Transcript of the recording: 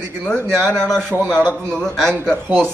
ഇരിക്കുന്നത്. ഞാനാണ് ആ ഷോ നടത്തുന്നത്, ആങ്കർ, ഹോസ്റ്റ്.